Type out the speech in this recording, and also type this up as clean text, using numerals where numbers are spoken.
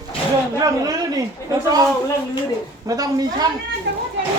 เรื่องรื้อนี่ ไม่ต้องเรื่องรื้อดิ ไม่ต้องมีช่าง